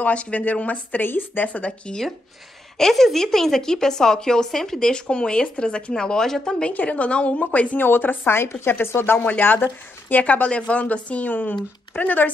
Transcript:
Eu acho que venderam umas 3 dessa daqui. Esses itens aqui, pessoal, que eu sempre deixo como extras aqui na loja, também, querendo ou não, uma coisinha ou outra sai, porque a pessoa dá uma olhada e acaba levando, assim, um prendedor.